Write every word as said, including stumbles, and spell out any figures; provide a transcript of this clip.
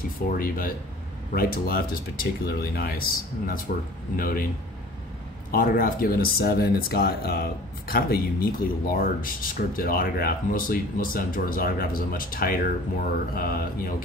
forty, but right to left is particularly nice, and that's worth noting. Autograph given a seven. It's got uh, kind of a uniquely large scripted autograph. Mostly, most of the time, Jordan's autograph is a much tighter, more uh, you know,